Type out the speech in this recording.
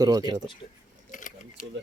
ಕರು ಹಾಕಿರೋದು.